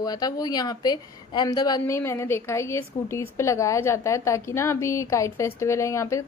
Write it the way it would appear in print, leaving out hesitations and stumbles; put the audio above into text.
हुआ था, वो यहाँ पे अहमदाबाद में ही मैंने देखा है। ये स्कूटीज़ पे लगाया जाता है ताकि ना अभी काइट फेस्टिवल है यहाँ पे।